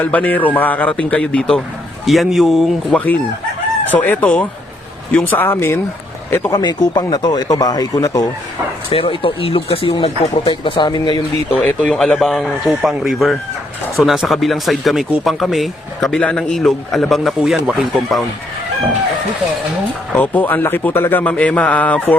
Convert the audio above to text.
Albanero, makakarating kayo dito. Yan yung Joaquin. So ito, yung sa amin, ito kami, Cupang na to. Ito bahay ko na to. Pero ito ilog kasi yung nagpoprotekta sa amin ngayon dito. Ito yung Alabang Cupang River. So nasa kabilang side kami, Kupang kami. Kabila ng ilog, Alabang na po yan, Joaquin Compound. Opo, ang laki po talaga, Ma'am Emma.